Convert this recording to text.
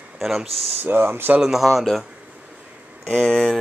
And I'm selling the Honda, and